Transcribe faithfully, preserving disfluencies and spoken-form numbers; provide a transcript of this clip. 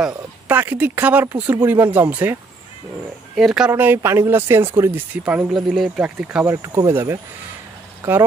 প্রাকৃতিক খাবার প্রচুর পরিমাণ জমছে, এর কারণে আমি পানিগুলো চেঞ্জ করে দিচ্ছি। পানিগুলো দিলে প্রাকৃতিক খাবার একটু কমে যাবে, কারণ।